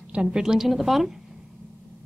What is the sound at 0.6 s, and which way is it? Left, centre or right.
Speech, centre.